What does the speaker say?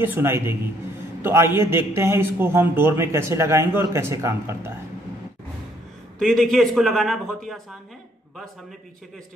सुनाई देगी। तो आइए देखते हैं इसको हम डोर में कैसे लगाएंगे और कैसे काम करता है। तो ये देखिए, इसको लगाना बहुत ही आसान है। बस हमने पीछे के।